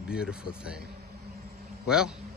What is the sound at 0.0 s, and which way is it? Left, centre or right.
Speech, centre.